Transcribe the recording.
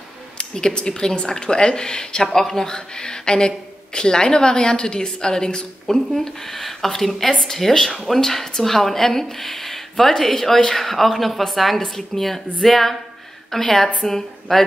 Die gibt es übrigens aktuell. Ich habe auch noch eine kleine Variante, die ist allerdings unten auf dem Esstisch. Und zu H&M wollte ich euch auch noch was sagen. Das liegt mir sehr am Herzen, weil